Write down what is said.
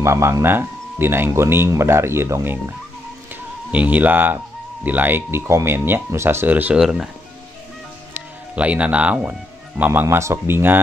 Mamangna dina enggoning medar ieu dongengna. Ing hilap di like, di komen nya nu saseueur-seueurna. Lainna naon, Mamang masuk binga.